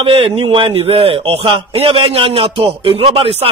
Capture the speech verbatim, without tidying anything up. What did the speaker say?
Be ni wani re ọha enye be nya nya to en rubber.